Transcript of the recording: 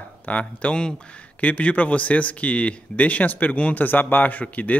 Tá? Então, queria pedir para vocês que deixem as perguntas abaixo aqui.